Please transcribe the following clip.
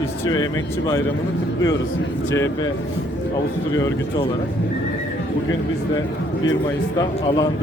İşçi ve Emekçi Bayramı'nı kutluyoruz CHP Avusturya örgütü olarak. Bugün biz de 1 Mayıs'ta alanda.